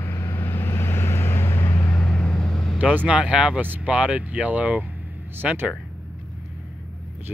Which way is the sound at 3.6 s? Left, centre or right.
Right.